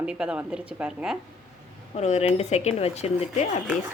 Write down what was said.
கம்பி பதம் வந்துருச்சு பாருங்கள். ஒரு 2 செகண்ட் வச்சுருந்துட்டு அப்படியே.